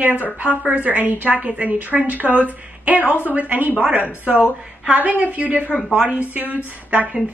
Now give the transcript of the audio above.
Or puffers or any jackets, any trench coats, and also with any bottoms. So having a few different bodysuits that can